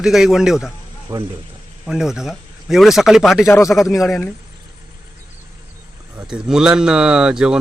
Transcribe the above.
होती का एक वन डे होता? वन डे होता. वन डे होता का? मग एवढे सकाळी पहाटे 4 वाजता का तुम्ही गाडी आणली? ते मुलांना जेवण.